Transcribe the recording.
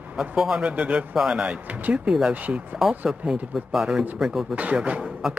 At 400 degrees Fahrenheit. Two phyllo sheets, also painted with butter and sprinkled with sugar, are